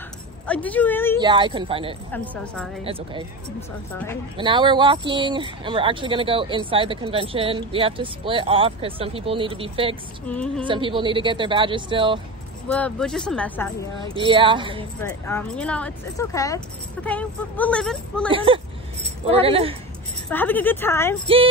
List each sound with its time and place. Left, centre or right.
0.5 s speech: centre
1.1 s speech: centre
2.1 s speech: centre
2.8 s speech: centre
4.4 s speech: centre
10.2 s speech: centre
10.6 s speech: centre
12.6 s speech: centre
14.0 s speech: centre
15.2 s speech: centre
18.3 s speech: centre
20.2 s speech: centre